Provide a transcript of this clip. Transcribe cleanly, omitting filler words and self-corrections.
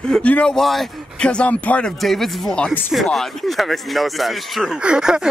You know why? Because I'm part of David's Vlog Squad. That makes no sense. This is true.